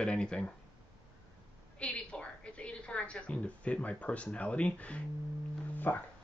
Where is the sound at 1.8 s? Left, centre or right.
Centre.